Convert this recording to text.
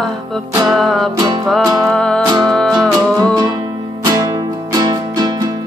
Pa pa pa pa, oh.